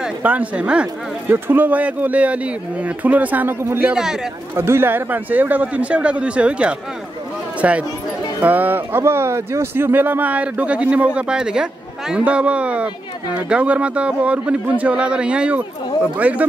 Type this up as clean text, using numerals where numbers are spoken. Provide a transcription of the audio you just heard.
500मा। यो ठुलो भएकोले अलि ठुलो र सानोको मूल्य अब 2 लाएर 500, एउटाको 300 एउटाको 200 हो क्या सायद। अब जे होस् यो मेलामा आएर डोका किन्ने मौका पाएँ क्या। हुन त अब गाउँघरमा त अब अरू पनि बुन्छ होला, तर यहाँ यो एकदम।